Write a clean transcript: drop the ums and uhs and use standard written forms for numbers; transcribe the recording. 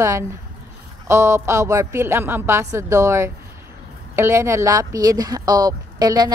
Of our PhilAm Ambassador Elena Lapid of Elena.